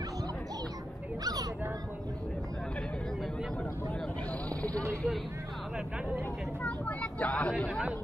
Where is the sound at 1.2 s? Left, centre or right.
Right.